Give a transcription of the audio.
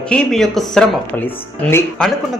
మీ యొక్క శ్రమ ఫలిస్తుంది. అనుకున్న